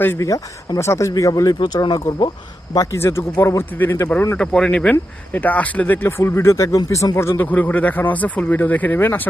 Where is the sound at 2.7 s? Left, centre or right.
Left.